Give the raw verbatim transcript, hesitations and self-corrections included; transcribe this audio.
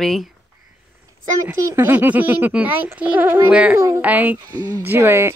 seventeen, eighteen, nineteen, twenty. Where I do it.